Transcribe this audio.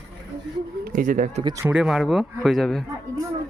এই যে দেখ, তোকে ছুঁড়ে মারবো, হয়ে যাবে।